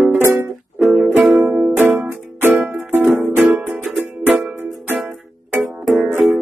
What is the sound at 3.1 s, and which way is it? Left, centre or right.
Music, centre.